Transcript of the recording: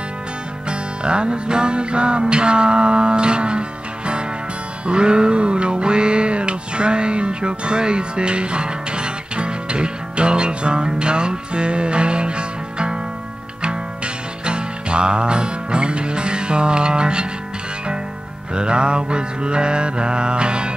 And as long as I'm not rude or weird or strange or crazy, it goes unnoticed. Apart from the thought that I was let out.